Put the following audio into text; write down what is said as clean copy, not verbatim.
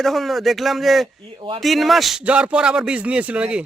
তখন দেখলাম যে 3 মাস যাওয়ার পর আবার বীজ নিয়েছিল নাকি?